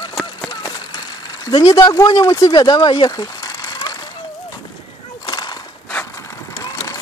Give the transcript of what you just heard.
Да не догоним у тебя, давай, ехай.